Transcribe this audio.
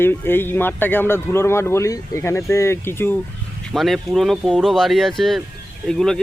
এই মাঠটাকে আমরা ধুলোর মাঠ বলি। এখানেতে কিছু মানে পুরনো পৌর বাড়ি আছে, এগুলোকে।